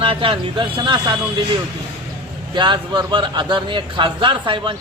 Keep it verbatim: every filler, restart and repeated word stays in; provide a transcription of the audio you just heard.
निदर्शनास आणून दिली होती. त्याचबरोबर आदरणीय खासदार साहेबांच्या.